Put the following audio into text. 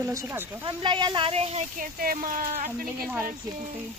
हम लैया ला रहे हैं खेते में। हम लैया ला रहे खेते।